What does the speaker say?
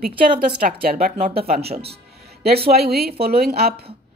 Picture of the structure but not the functions. That's why we following up.